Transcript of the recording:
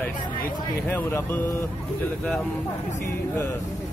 Rides ले चुके हैं और अब मुझे लग रहा है हम किसी।